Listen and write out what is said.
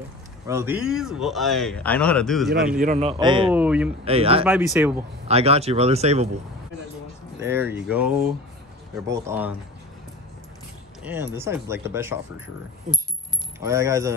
Bro, these, well, I know how to do this. You don't know. Hey, oh, these might be savable. I got you, bro. They're savable. There you go. They're both on. And this side's like the best shot for sure. Oh yeah, guys.